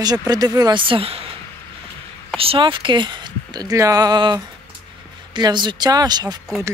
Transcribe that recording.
Вже придивилася шафки для взуття, шафку.